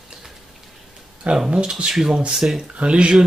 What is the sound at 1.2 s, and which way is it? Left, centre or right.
Speech, right.